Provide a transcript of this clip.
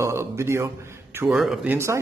Video tour of the inside.